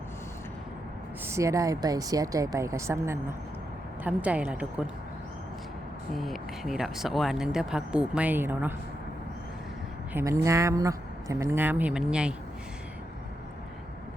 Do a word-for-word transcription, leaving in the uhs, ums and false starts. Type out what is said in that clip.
เสียดายไปเสียใจไปก็ส่ำนั้นเนาะ ทำใจล่ะทุกคน นี่นี่ละสะออนตั้งแต่ผักปลูกใหม่นี่แล้วเนาะ ให้มันงามเนาะให้มันงามให้มันใหญ่